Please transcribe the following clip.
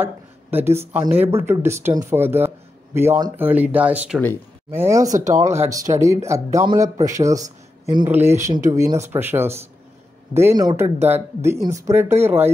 That is unable to distend further beyond early diastole. Meyers et al. Had studied abdominal pressures in relation to venous pressures. They noted that the inspiratory rise